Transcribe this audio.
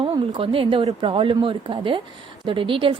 உங்களுக்கு வந்து எந்த ஒரு ப்ராப்ளமும் இருக்காது. அதோட டீட்டெயில்ஸ்.